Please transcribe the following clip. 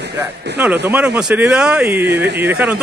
No, lo tomaron con seriedad y dejaron todo.